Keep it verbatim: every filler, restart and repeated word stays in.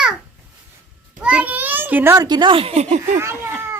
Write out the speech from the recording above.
กินกินนอนกินนอน